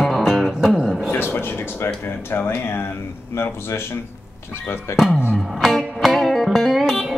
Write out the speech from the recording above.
Just what you'd expect in a Tele, and middle position, just both pickups.